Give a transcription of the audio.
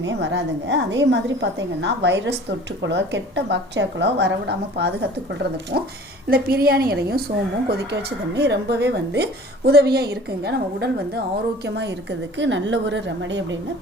வராதுங்க. அதே மாதிரி பார்த்திங்கன்னா வைரஸ் தொற்றுக்களோ கெட்ட பாக்டீரியாக்களோ வரவிடாமல் பாதுகாத்து கொள்றதுக்கும் இந்த பிரியாணி இலையும் சோம்பும் கொதிக்க வச்ச தண்ணி ரொம்பவே வந்து உதவியாக இருக்குங்க. நம்ம உடல் வந்து ஆரோக்கியமாக இருக்கிறதுக்கு நல்ல ஒரு ரெமடி அப்படின்னு.